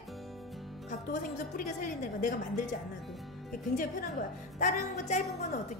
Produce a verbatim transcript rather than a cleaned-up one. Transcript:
각도가 생겨서 뿌리가 살린다는 거야. 내가 만들지 않아도. 굉장히 편한 거야. 다른 거 짧은 거는 어떻게?